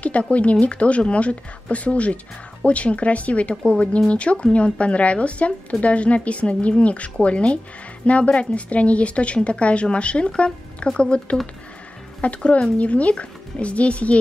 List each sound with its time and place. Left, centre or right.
0.0 s speech: left
12.4 s speech: left